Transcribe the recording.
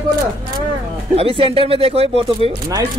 अभी सेंटर में देखो ये both of you. Nice.